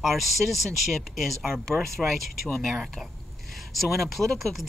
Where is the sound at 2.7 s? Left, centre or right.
Centre.